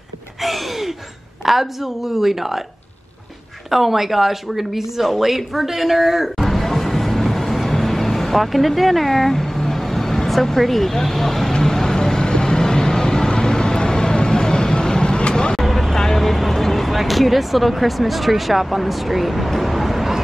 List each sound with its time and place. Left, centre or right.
0.4 s a sound: centre
1.4 s speech: centre
3.7 s speech: centre
6.2 s vehicle: centre; by 15.5 s left
15.6 s vehicle: centre